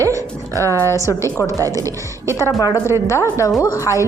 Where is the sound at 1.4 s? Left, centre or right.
Right.